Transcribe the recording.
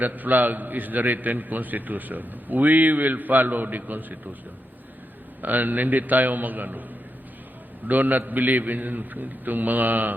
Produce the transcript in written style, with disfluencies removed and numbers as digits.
That flag is the written Constitution. We will follow the Constitution. And hindi tayo magano. Do not believe in itong mga